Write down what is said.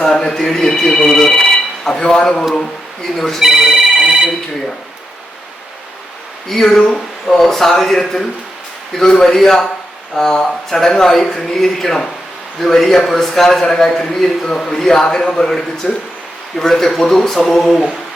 സാറിനെ തേടിയെത്തി എന്നുള്ളത് അഭിമാനപൂർവ്വം ഈ നിമിഷം ഞങ്ങൾ അനുസ്മരിക്കുകയാണ്. ഈ ഒരു സാഹചര്യത്തിൽ ഇതൊരു വലിയ ചടങ്ങായി ക്രമീകരിക്കണം, ഇത് വലിയ പുരസ്കാര ചടങ്ങായി ക്രമീകരിക്കണം, വലിയ ആഗ്രഹം പ്രകടിപ്പിച്ച് ഇവിടുത്തെ പൊതു സമൂഹവും.